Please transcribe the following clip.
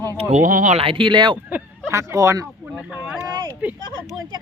โอ้โหหลายที่แล้ว พักก่อน ขอบคุณนะคะ ใช่ก็ขอบคุณเจ้า